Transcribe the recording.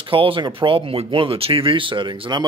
Causing a problem with one of the TV settings, and I'm